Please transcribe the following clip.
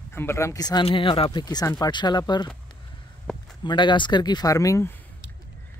हम बलराम किसान हैं और आप हैं किसान पाठशाला पर। मडागास्कर की फार्मिंग।